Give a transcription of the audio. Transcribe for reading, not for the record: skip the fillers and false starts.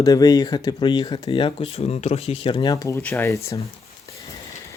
Де виїхати, проїхати, якось воно трохи херня виходить.